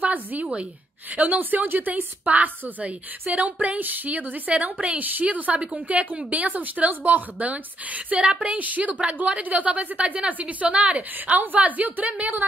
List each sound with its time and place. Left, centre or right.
0.0 s a woman's voice: right